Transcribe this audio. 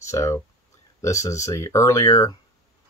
So this is the earlier.